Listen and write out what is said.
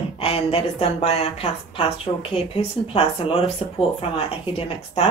And that is done by our pastoral care person, plus a lot of support from our academic staff.